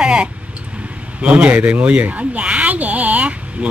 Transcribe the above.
Mua gì thì mua gì? Giả vậy.